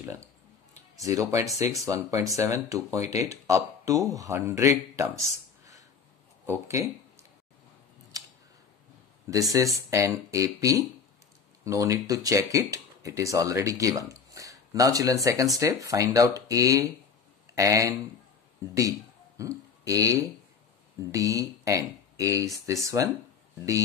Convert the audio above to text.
Children, 0.6, 1.7, 2.8 up to 100 terms. Okay. This is an AP. No need to check it. It is already given. Now children, second step, find out A and D. A, D, N. A is this one, D.